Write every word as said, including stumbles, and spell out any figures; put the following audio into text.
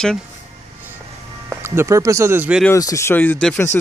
The purpose of this video is to show you the differences.